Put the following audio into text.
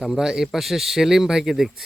আমরা এপাশে সেলিম ভাইকে দেখছি।